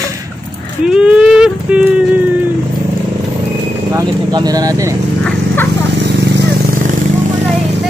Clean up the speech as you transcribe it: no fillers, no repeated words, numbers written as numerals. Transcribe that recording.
Pangit yung camera natin eh.